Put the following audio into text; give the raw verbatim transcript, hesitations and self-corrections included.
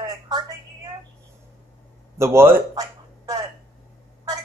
The card that you used? The what? Like the credit